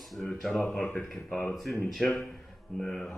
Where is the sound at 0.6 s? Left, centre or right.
Centre.